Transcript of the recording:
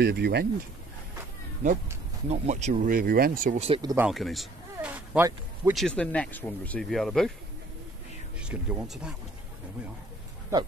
Rear view end. Nope, not much of a rear view end, so we'll stick with the balconies. Right, which is the next one, Gracivia Booth? She's going to go on to that one. There we are. No,